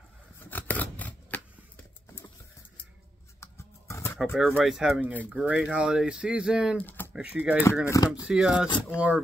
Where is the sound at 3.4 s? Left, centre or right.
Left.